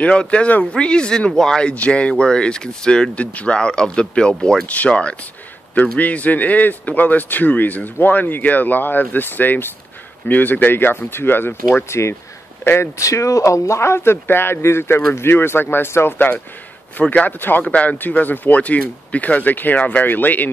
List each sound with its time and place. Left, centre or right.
0.0 s a man's voice: centre; by 12.9 s left
13.0 s speech: left
17.0 s a man's voice: left